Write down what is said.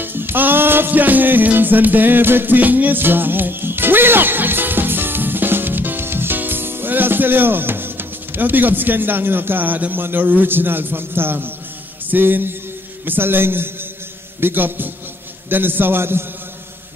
Off your hands and everything is right. Wheel up! Well, I tell you, you big up Skendang, you know, cause them man the original from Tam. Seeing Mr. Leng, big up Dennis Sawad.